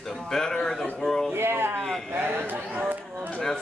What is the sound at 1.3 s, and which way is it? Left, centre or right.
Speech, right.